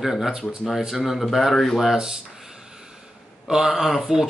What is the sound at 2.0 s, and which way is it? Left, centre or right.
Speech, centre.